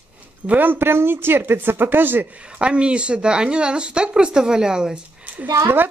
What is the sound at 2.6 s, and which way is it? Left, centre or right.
Speech, centre.